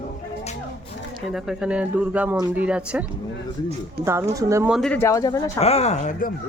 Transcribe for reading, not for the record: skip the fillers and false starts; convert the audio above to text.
এই দেখো এখানে দুর্গা মন্দির আছে, দারুণ সুন্দর। মন্দিরে যাওয়া যাবে না? হ্যাঁ, একদম।